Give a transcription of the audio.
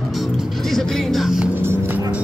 Disciplina.